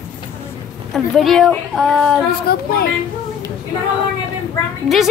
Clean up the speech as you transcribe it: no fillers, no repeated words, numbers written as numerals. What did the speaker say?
A video of Let's go play. You know how long I've been browning? This